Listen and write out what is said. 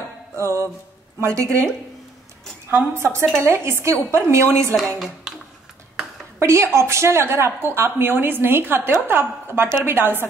Multigrain. हम सबसे पहले इसके ऊपर मेयोनीज लगाएंगे, पर ये ऑप्शनल, अगर आप मेयोनीज नहीं खाते हो तो आप बटर भी डाल सकते।